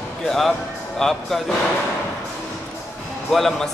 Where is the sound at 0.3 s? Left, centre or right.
Centre.